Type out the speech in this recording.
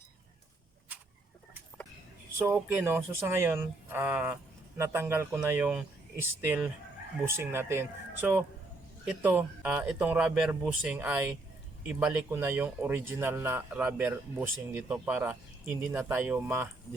So okay, no. So sa ngayon, natanggal ko na yung steel bushing natin. So itong rubber bushing ay ibalik ko na yung original na rubber bushing dito para hindi na tayo ma